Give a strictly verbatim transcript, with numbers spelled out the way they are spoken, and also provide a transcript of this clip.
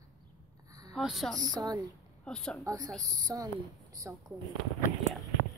Hassan. Hassan. Hassan. Als Hassan zal komen. Ja.